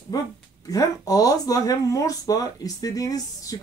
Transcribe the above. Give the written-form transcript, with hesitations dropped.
Ve hem ağızla hem Morse'la istediğiniz.